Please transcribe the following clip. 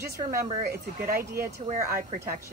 Just remember, it's a good idea to wear eye protection.